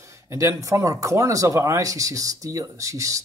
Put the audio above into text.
And then from her corners of her eyes, she